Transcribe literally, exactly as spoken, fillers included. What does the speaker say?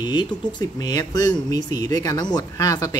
ทุกๆ สิบ เมตร ซึ่งมีสีด้วยกันทั้งหมด ห้า step